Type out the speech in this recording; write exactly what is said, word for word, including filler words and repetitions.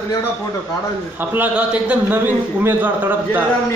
आपला गावात एकदम नवीन उमेदवार तडफदार.